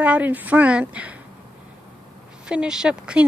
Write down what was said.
Out in front, finish up cleaning.